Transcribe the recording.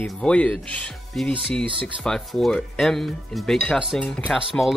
The Voyage BVC 654M in baitcasting. Cast small